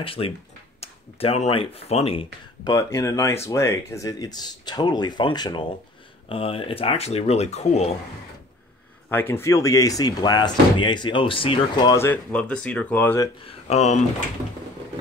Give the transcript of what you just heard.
Actually downright funny, but in a nice way, because it's totally functional. It's actually really cool. I can feel the AC blasting. The AC, oh, cedar closet. Love the cedar closet.